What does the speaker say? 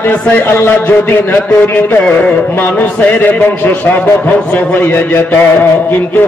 আদেশে আল্লাহ যদি না করিত, মানুষের বংশ সব ধ্বংস হয়ে যেত। কিন্তু।